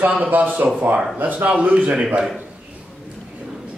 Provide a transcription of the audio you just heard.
On the bus so far? Let's not lose anybody.